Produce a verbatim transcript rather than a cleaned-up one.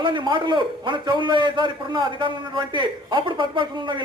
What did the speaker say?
మాటలు మన చెవుల్లో వేసారు ఇప్పుడున్న అధికారంలో ఉన్నటువంటి, అప్పుడు ప్రతిపక్షంలో ఉన్న.